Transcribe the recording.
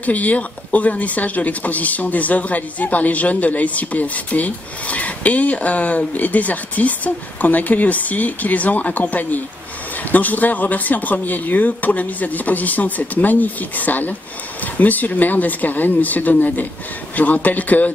Accueillir au vernissage de l'exposition des œuvres réalisées par les jeunes de la SIPFP et des artistes qu'on accueille aussi, qui les ont accompagnés. Donc je voudrais remercier en premier lieu pour la mise à disposition de cette magnifique salle, Monsieur le maire d'Escarène, Monsieur Donadei. Je rappelle que